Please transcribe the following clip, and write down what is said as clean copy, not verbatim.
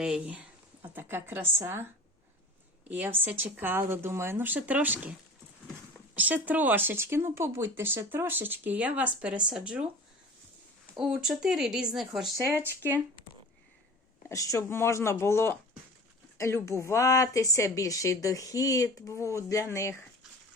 Отака краса. І я все чекала, думаю, ну ще трошки. Ще трошечки, ну побудьте ще трошечки, я вас пересаджу у чотири різних горшечки, щоб можна було любуватися, більший дохід був для них.